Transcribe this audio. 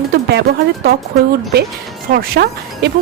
ব্যবহারে ত্বক হয়ে উঠবে ফর্সা এবং।